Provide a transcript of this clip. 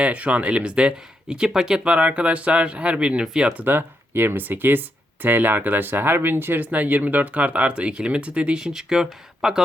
Şu an elimizde iki paket var arkadaşlar. Her birinin fiyatı da 28 TL arkadaşlar. Her birinin içerisinden 24 kart artı 2 limited edition çıkıyor. Bakalım.